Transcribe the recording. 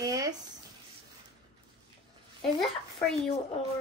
Is that for you or?